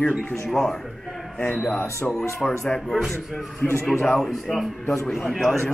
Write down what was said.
Here because you are. And so as far as that goes, he just goes out and does what he does.